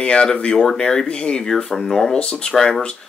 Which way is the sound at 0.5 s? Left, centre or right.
Centre.